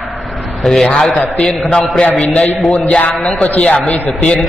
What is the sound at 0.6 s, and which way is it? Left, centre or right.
Speech, centre.